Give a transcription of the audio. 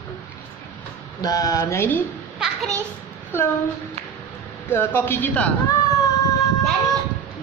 Dan yang ini Kak Kris. Halo. Koki kita. Dani.